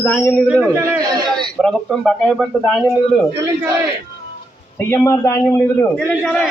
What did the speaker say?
ధాన్యం నిధులు, ప్రభుత్వం బకాయి పడ్డ ధాన్యం నిధులు, సిఎంఆర్ ధాన్యం నిధులు.